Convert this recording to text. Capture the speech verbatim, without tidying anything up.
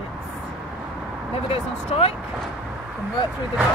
Never goes on strike, can work through the night.